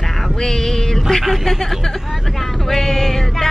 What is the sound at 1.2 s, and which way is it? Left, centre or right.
Speech, centre.